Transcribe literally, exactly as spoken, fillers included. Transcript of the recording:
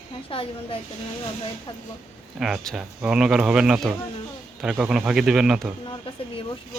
হ্যাঁ, সারা জীবন দায়িত্ব নিয়ে ওর হয়ে থাকবো। আচ্ছা, অন্য কারো হবেন না তো? না। তারা কখনো ফাঁকি দিবেন না তো? না, ওর কাছে বিয়ে বসবো।